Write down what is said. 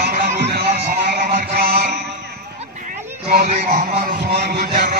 Gujrat, सवाल number 4 Chaudhary Mohammad Usman गुजर।